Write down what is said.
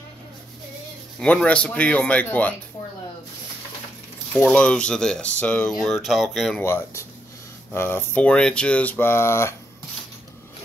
One recipe will make what? 4 loaves. 4 loaves of this. So we're talking what? 4 inches by